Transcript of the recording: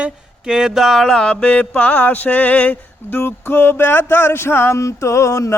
কে দাঁড়াবে পাশে দুঃখ ব্যথার সান্ত্বনা।